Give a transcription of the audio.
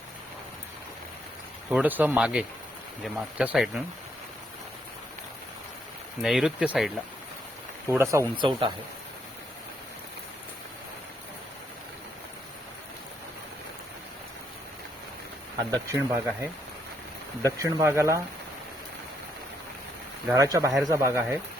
थोडंसं मागे म्हणजे मागच्या साईडून नैऋत्य साईडला थोडासा उंचवटा आहे. हा दक्षिण भाग आहे. दक्षिण भागाला घराच्या बाहेरचा भाग आहे.